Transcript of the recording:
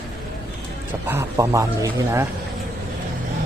สภาพประมาณนี้นะ